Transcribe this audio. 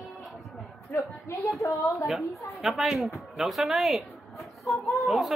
Loh, ya dong, nggak bisa. Ngapain? Nggak usah naik. Koko. Nggak usah.